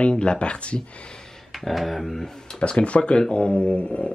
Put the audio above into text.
De la partie. Parce qu'une fois qu'on